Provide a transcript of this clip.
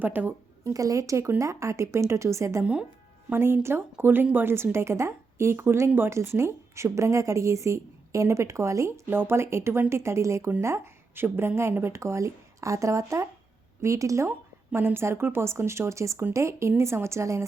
పట్టవు. ఇంకా లేట్ చేయకుండా ఆ టిప్ ఏంటో చూసేద్దాము. మన ఇంట్లో cool drink bottles ఉంటాయి కదా, ఈ కూల్ డ్రింక్ బాటిల్స్ని శుభ్రంగా కడిగేసి ఎండబెట్టుకోవాలి. లోపల ఎటువంటి తడి లేకుండా శుభ్రంగా ఎండబెట్టుకోవాలి. ఆ తర్వాత వీటిల్లో మనం సరుకులు పోసుకొని స్టోర్ చేసుకుంటే ఎన్ని సంవత్సరాలైనా.